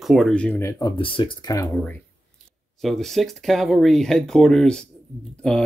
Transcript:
Headquarters unit of the 6th Cavalry. So the 6th Cavalry headquarters